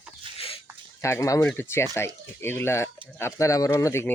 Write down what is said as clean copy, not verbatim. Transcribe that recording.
থাক মামুর একটু চেতাই, এগুলা আপনারা আবার অন্যদিক নিয়ে।